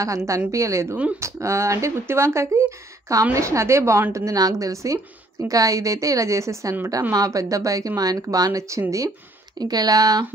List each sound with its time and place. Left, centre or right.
0.0 s a woman's voice: right
9.6 s a woman's voice: right